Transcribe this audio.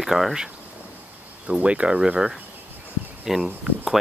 The Huécar River in